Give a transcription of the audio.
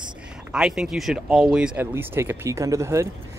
I think you should always at least take a peek under the hood.